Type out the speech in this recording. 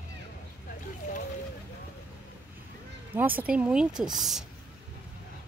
Nossa, tem muitos.